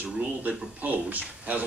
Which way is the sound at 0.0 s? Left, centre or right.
Right.